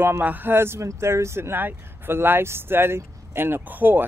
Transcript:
Join my husband Thursday night for life study, and of course,